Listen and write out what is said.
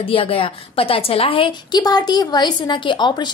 दिया गया। पता चला है कि भारतीय वायुसेना के ऑपरेशन।